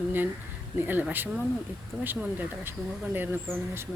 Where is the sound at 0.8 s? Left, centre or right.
Right.